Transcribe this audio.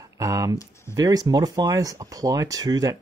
Various modifiers apply to that.